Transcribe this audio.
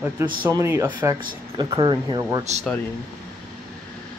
Like, there's so many effects occurring here worth studying.